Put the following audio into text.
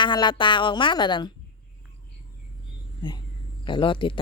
หันละตาออกมาแล้วนั่น ก็รอติดตาม